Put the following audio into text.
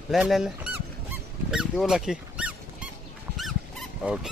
လဲၤလဲၤလဲၤ, ဒ်အိၣ်လီၢ်ခံ.